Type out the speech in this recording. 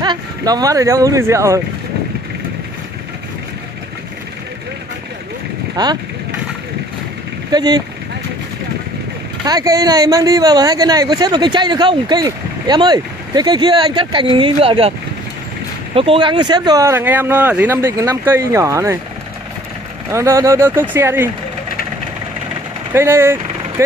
Đau mắt thì đéo uống được rượu rồi. Hả? Cây gì? Hai cây này mang đi vào, hai cây này có xếp được cây chay được không? Cây em ơi, cái cây kia anh cắt cành nghi ngựa được. Tôi cố gắng xếp cho thằng em nó ở dưới Nam Định 5 cây nhỏ này. Đỡ cước xe đi. Cây này.